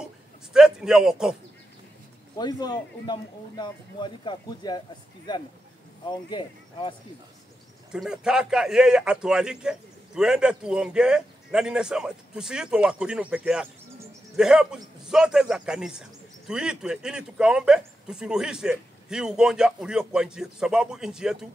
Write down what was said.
State ni ya wokovu. Kwa hivyo unamwalika kuja asikizane, aongee, awasikize. Tunataka yeye atualike tuende tuongee, na ninasema tusiitwe Wakorino peke yake, dhehebu zote za kanisa tuitwe ili tukaombe, tusuluhishe hii ugonjwa ulio kwa nchi yetu, sababu nchi yetu.